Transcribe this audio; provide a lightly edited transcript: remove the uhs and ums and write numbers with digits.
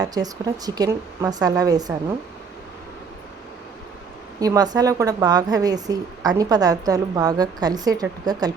చేసుకున్న చికెన్ మసాలా వేసాను. ఈ మసాలా కూడా బాగా వేసి అన్ని పదార్థాలు బాగా కలిసేటట్టుగా కలిపి.